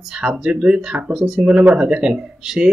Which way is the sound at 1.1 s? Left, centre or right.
Centre.